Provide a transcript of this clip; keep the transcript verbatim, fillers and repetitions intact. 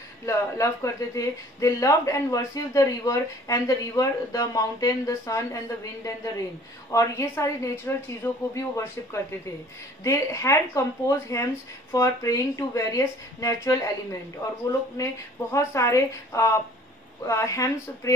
Love करते थे। They loved and worship the river and the river, the mountain, the sun and the wind and the rain. और ये सारी natural चीज़ों को भी वो वर्शिप करते थे। They had compose hymns for praying to various natural element. और वो लोग ने बहुत सारे हेम्स।